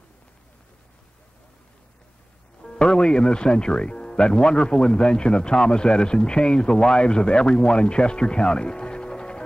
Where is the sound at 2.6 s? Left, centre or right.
Left.